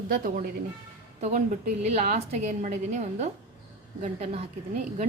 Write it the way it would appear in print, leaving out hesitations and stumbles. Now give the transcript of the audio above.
ಉದ್ದ ತೊಗೊಂಡಿದ್ದೀನಿ. ತೊಗೊಂಡ್ಬಿಟ್ಟು ಇಲ್ಲಿ ಲಾಸ್ಟಾಗಿ ಏನು ಮಾಡಿದ್ದೀನಿ, ಒಂದು ಗಂಟನ್ನು ಹಾಕಿದ್ದೀನಿ.